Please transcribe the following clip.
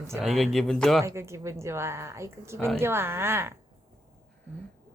아이고 기분 좋아. 아이고 기분 좋아. 아이고 기분 좋아. 응?